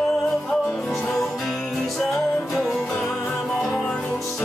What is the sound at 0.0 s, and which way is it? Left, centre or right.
Music, centre.